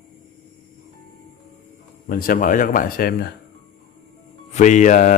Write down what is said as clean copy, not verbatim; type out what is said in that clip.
Mình sẽ mở cho các bạn xem nha. Vì